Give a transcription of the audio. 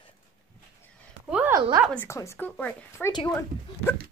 Well, that was a close call. Right, 3, 2, 1.